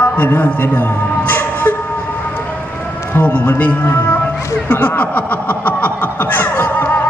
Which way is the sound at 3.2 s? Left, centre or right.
Left.